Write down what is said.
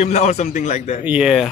Shimla or something like that. Yeah.